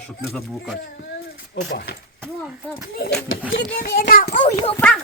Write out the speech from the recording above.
Щоб не заблукати. Опа.